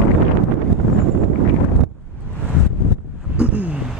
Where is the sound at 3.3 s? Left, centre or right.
Right.